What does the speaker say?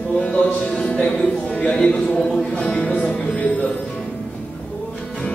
Oh Lord Jesus, thank you for we are able to overcome because of your great love.